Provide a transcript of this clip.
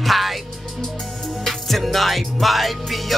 Hype. Tonight might be.